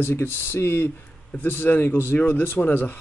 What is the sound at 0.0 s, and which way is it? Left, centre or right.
Speech, left.